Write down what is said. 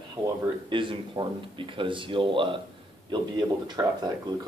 However, it is important because you'll be able to trap that glucose.